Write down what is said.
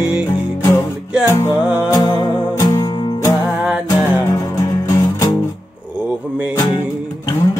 Come together right now over me.